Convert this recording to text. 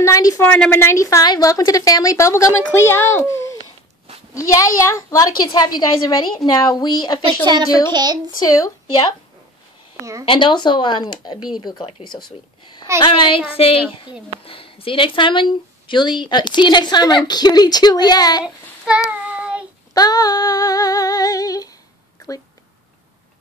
94 and number 95. Welcome to the family, Bubblegum and Cleo. Yeah. A lot of kids have you guys already. Now we officially do. For kids. Too. Yep. Yeah. And also Beanie Boo Collector. He's so sweet. All right. See you next time on Julie. See you next time on Cutie Juliet. Bye. Bye. Click.